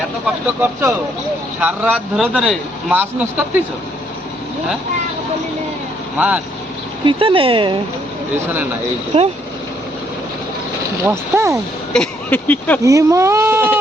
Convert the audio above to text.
এত কষ্ট করছো, সারা রাত ধরে ধরে মাছ মাছ করতেছো। হ্যাঁ, মাছ পিছনে। এখানে না, এই যে। হ্যাঁ? বস্তায়? এ মা।